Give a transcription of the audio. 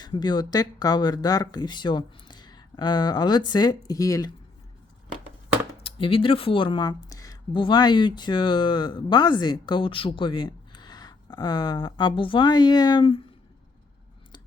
Biotech, Cover Dark і все. Але це гель. Від Реформа. Бувають бази каучукові, а буває.